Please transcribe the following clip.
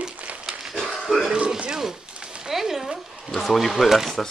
What did you do? I don't know. That's the one you put. That's.